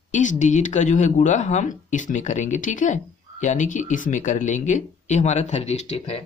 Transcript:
इस डिजिट का जो है गुणा हम इसमें करेंगे, ठीक है, यानी कि इसमें कर लेंगे। ये हमारा थर्ड स्टेप है।